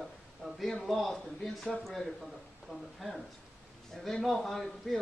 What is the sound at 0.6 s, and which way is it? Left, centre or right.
A man's voice, centre.